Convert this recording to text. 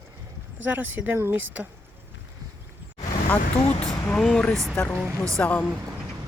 Зараз йдемо в місто. А тут мури старого замку.